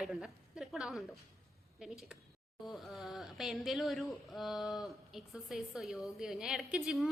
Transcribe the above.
ആയിട്ടുണ്ട്. റെക്കോർഡ് ആവുന്നുണ്ടോ? Let me check. അപ്പോൾ എന്തെങ്കിലും ഒരു എക്സസൈസോ യോഗയോ, ഞാൻ ഇടയ്ക്ക് ജിം.